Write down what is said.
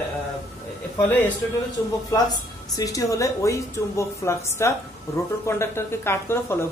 ফলে স্টেটরে চুম্বক ফ্লাক্স সৃষ্টি হলে ওই চুম্বক ফ্লাক্সটা রোটর কন্ডাক্টরকে কাট করে, ফলে।